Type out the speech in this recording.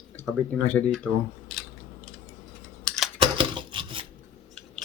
Kakabit nyo lang siya dito.